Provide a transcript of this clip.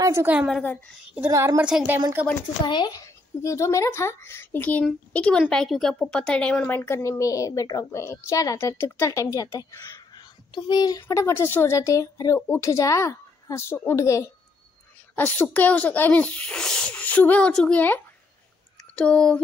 आ चुका है हमारा घर। इधर आर्मर था, एक डायमंड का बन चुका है, क्योंकि तो मेरा था, लेकिन एक ही बन पाया, क्योंकि आपको पता है डायमंड माइन करने में बेडरॉक में क्या जाता है, तो कितना टाइम जाता है। तो फिर फटाफट से सो जाते हैं। अरे उठ जा, हाँ उठ गए। आज सुबह हो I mean सुबह हो चुकी है। तो।